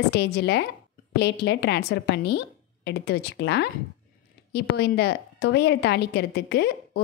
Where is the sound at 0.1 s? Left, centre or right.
Left.